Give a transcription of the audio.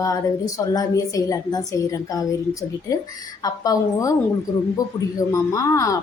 அதை விட சொல்லாமையே செய்யலான்னு தான் செய்கிறேன் காவேரின்னு சொல்லிட்டு. அப்பாவும் உங்களுக்கு ரொம்ப பிடிக்கும் மாமா.